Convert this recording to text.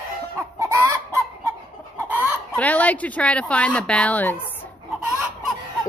But I like to try to find the balance.